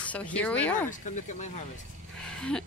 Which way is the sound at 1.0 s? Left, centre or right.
Centre.